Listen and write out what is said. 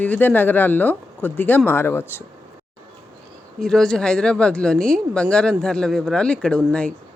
వివిధ నగరాల్లో కొద్దిగా మారవచ్చు. ఈరోజు హైదరాబాద్లోని బంగారం ధరల వివరాలు ఇక్కడ ఉన్నాయి.